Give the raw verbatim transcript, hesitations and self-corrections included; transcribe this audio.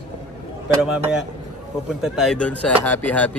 Pero mamaya, pupunta tayo doon sa Happy Happy.